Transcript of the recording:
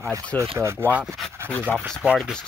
I took Guap, who is off of Spartacus